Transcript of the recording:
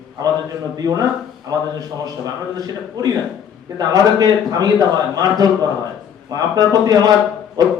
আমাদের জন্য দিও না, আমাদের জন্য সমস্যা হবে। আমরা কিন্তু সেটা করি না, কিন্তু আমাদেরকে থামিয়ে দেওয়া হয়, মারধর করা হয়। আপনার প্রতি আমার।